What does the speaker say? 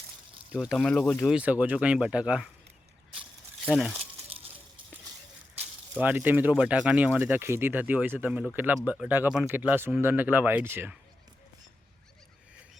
જો તમે લોકો જોઈ શકો છો કે અહીં બટાકા છે ને, તો આ રીતે મિત્રો બટાકાની અમારે ત્યાં ખેતી થતી હોય છે. તમે લોકો કેટલા બટાકા પણ કેટલા સુંદર ને કેટલા વ્હાઈટ છે.